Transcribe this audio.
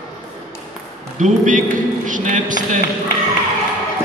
Dubik, Šnepste.